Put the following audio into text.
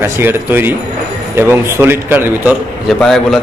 আকাশি কাঠের তৈরি এবং সলিড কাঠের ভিতর যে পায়াগুলা।